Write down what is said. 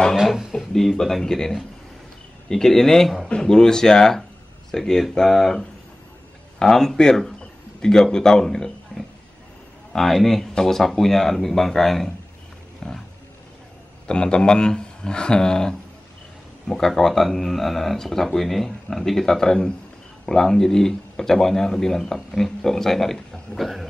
Di batang kingkit ini. Kingkit ini berusia sekitar hampir 30 tahun gitu. Nah, ini sapu-sapunya alumni Bangka ini. Nah, teman-teman muka kawatan sapu-sapu ini nanti kita tren ulang jadi percabangannya lebih mantap. Ini coba saya, mari.